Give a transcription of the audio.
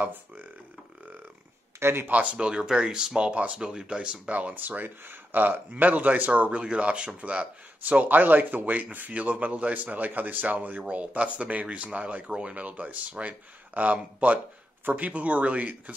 Any possibility or very small possibility of dice imbalance, right? Metal dice are a really good option for that. So I like the weight and feel of metal dice, and I like how they sound when they roll. That's the main reason I like rolling metal dice, right? But for people who are really